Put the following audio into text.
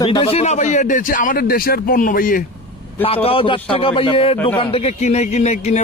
বিদেশি না ভাইয়ে, দেশি, আমাদের দেশের পণ্য ভাইয়ে। টাকাও যাচ্ছে ভাইয়ে, দোকান থেকে কিনে কিনে কিনে।